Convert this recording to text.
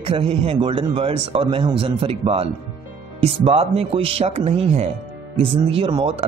देख रहे हैं गोल्डन वर्ड्स और मैं हूं ग़ज़नफ़र इकबाल। इस बात में कोई शक नहीं है कि ज़िंदगी और मौत।